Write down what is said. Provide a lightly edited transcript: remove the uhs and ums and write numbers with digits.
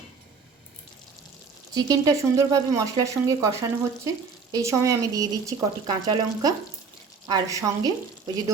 চিকেনটা সুন্দরভাবে মশলার সঙ্গে কষানো হচ্ছে। এই সময় আমি দিয়ে দিচ্ছি কটি কাঁচা লঙ্কা, আর সঙ্গে ওই যে